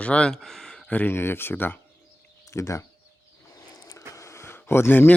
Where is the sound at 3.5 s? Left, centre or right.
Left.